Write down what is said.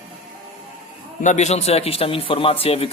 Na bieżąco jakieś tam informacje.